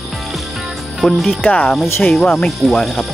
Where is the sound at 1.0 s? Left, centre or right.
Centre.